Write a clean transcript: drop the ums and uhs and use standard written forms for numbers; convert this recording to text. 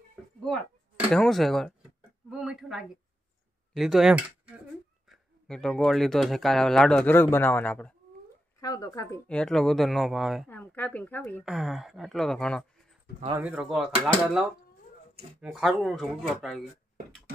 ગોળ. તે શું છે ગોળ? બહુ મીઠું લાગે. લીધો એમ? મિત્રો, ગોળ લીધો છે. કાલે હવે લાડવા દરરોજ બનાવવાના આપણે. ખાવ તો કાપી. એટલો બધો ન ભાવે. આમ કાપીને ખાવી. એટલો તો ઘણો. હા મિત્રો, ગોળ લાડવા લાવો. હું ખાટું છું, ઊંચો આવી ગયો.